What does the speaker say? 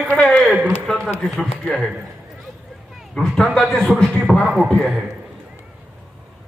इकडे हे दृष्टांताची सृष्टी आहे. दृष्टांताची सृष्टी फार मोठी आहे.